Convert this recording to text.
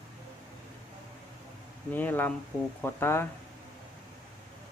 Ini lampu kota.